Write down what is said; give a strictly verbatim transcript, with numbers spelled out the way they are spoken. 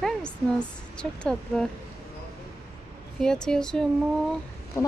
Bakar mısınız? Çok tatlı. Fiyatı yazıyor mu? Bunu